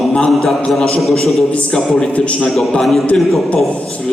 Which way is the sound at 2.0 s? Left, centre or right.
Left.